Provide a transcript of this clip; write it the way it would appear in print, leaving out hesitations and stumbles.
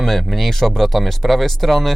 Mamy mniejszy obrotomierz z prawej strony.